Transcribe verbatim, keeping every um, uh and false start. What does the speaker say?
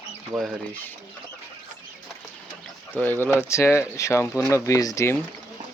বয়হরিশ। তো এগুলো হচ্ছে সম্পূর্ণ বীজ ডিম।